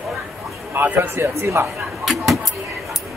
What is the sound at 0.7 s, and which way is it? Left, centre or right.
Speech, right.